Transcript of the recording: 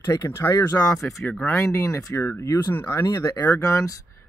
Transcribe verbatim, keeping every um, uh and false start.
Taking tires off, if you're grinding, if you're using any of the air guns.